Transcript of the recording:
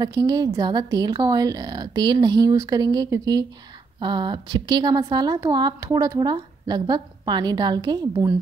रखेंगे। ज़्यादा तेल नहीं यूज़ करेंगे क्योंकि चिपकेगा मसाला, तो आप थोड़ा थोड़ा लगभग पानी डाल के भून।